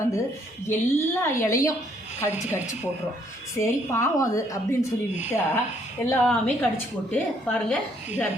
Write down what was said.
வந்து எல்லா இலையும் கடிச்சு கடிச்சு போட்டுரும். சரி பாவம் அது அப்படின்னு சொல்லி விட்டால் எல்லாமே கடிச்சு போட்டு பாருங்கள், இதாக.